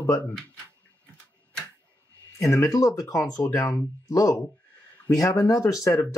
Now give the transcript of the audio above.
Button. In the middle of the console down low, we have another set of